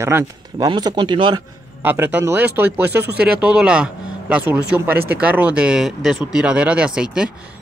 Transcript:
Arranque. Vamos a continuar apretando esto y pues eso sería todo la solución para este carro de su tiradera de aceite.